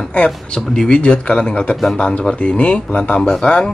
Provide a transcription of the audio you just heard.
add seperti widget, kalian tinggal tap dan tahan seperti ini, kalian tambahkan.